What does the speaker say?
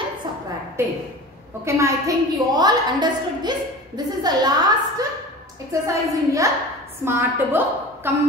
Subtracting. Okay, I think you all understood this. This is the last exercise in your smart book.